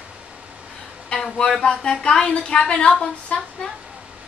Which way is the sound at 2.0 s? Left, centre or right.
Left.